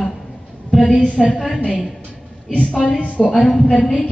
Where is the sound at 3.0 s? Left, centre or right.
Left.